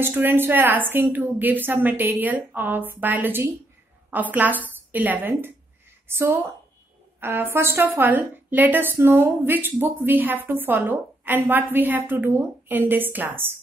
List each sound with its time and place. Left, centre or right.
0.0 s a woman's voice: right